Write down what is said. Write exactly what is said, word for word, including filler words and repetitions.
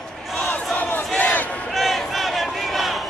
¡No somos cien! ¡Prensa vendida!